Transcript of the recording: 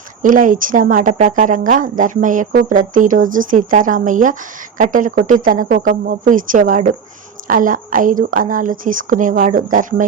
ఇలా ఇచ్చిన మాట ప్రకారంగా ధర్మయ్యకు ప్రతిరోజు సీతారామయ్య కట్టెలు కొట్టి తనకు ఒక మోపు ఇచ్చేవాడు. అలా 5 అణాలు తీసుకునేవాడు ధర్మయ్య.